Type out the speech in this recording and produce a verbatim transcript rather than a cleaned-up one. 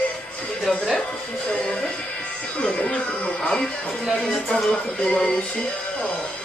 I dobre? Wesołowe? Nie wiem, nie próbowałam. Paweł kupił mamusi. O.